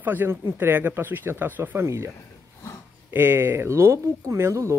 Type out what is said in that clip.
Fazendo entrega para sustentar a sua família. É lobo comendo lobo.